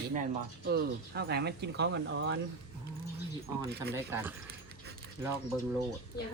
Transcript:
แม่นบ่ เออ เฮาก็ให้มันกินของอ่อน โอ้ย อ่อนส่ำใดกัน ลองเบิ่งโลด